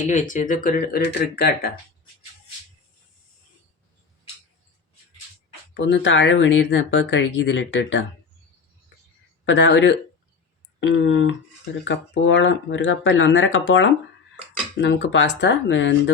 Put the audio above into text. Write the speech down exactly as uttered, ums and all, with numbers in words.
വെച്ചു. ഇതൊക്കെ ഒരു ഒരു ട്രിക്കാട്ടാ. അപ്പോൾ ഒന്ന് താഴെ വീണിരുന്നു, അപ്പോൾ കഴുകി ഇതിലിട്ടിട്ടാ. അപ്പോൾ അതാ ഒരു ഒരു കപ്പോളം, ഒരു കപ്പല്ല, ഒന്നര കപ്പോളം നമുക്ക് പാസ്ത വെന്ത്.